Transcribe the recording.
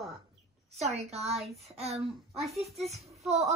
Sorry guys, my sister's thought.